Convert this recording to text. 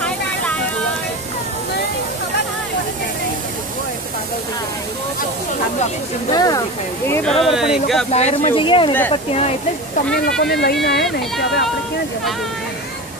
હા, એ બરાબર, પણ એ લોકો ફ્લાયરમાં જઈએ ને એટલે પછી ત્યાં, એટલે જ તમને લોકોને લઈને આવ્યા ને કે હવે આપણે ક્યાં જવા જેવું છે.